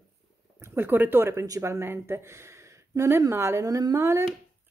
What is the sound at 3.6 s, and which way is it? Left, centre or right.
Speech, right.